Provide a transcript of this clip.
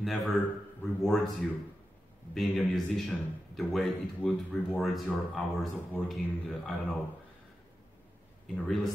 Never rewards you being a musician the way it would rewards your hours of working, I don't know, in a real